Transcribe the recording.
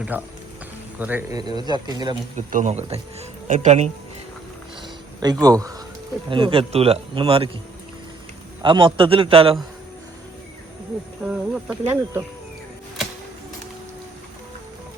കേട്ടോ. കുറേ ഒരു ചക്കെങ്കിലും നമുക്ക് കിട്ടുമോ നോക്കട്ടെ. ഇട്ടാണി വയ്ക്കുവോ? നിങ്ങൾക്ക് എത്തൂല, നിങ്ങൾ മാറിക്ക്. അത് മൊത്തത്തിൽ ഇട്ടാലോ? മൊത്തത്തിലാണ് കിട്ടും.